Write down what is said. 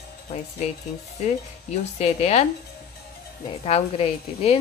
S레이팅스 이오스에 대한 downgrade는